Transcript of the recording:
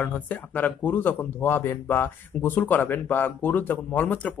হচ্ছে আপনারা গরু যখন ধোয়াবেন বা গোসল করাবেন বা গরুর যখন মলমূত্র।